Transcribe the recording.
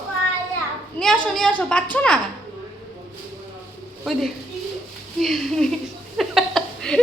নিয়ে আসো, নিয়ে আসো, পাচ্ছ না? ওই দেখ।